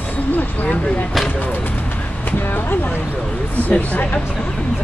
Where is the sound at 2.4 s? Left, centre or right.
Left.